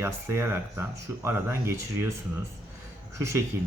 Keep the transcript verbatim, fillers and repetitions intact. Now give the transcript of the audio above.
Yaslayaraktan şu aradan geçiriyorsunuz. Şu şekilde.